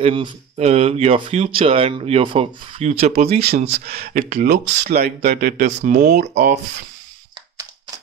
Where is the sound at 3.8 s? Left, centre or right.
Right.